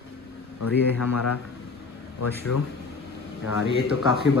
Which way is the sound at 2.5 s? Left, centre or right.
Left.